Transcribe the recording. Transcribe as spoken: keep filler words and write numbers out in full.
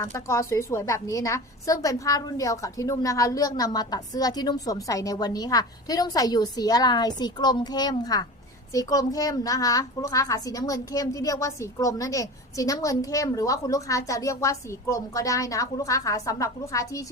ตะกอสวยๆแบบนี้นะ ซึ่งเป็นผ้ารุ่นเดียวกับที่นุ่มนะคะ เลือกนำมาตัดเสื้อที่นุ่มสวมใส่ในวันนี้ค่ะ ที่นุ่มใส่อยู่สีอะไร สีกลมเข้มค่ะ สีกลมเข้มนะคะ คุณลูกค้าค่ะสีน้ำเงินเข้มที่เรียกว่าสีกลมนั่นเอง สีน้ำเงินเข้มหรือว่าคุณลูกค้าจะเรียกว่าสีกลมก็ได้นะ คุณลูกค้าค่ะสำหรับคุณลูกค้าที่